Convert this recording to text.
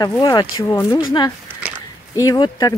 Того, от чего нужно. И вот так.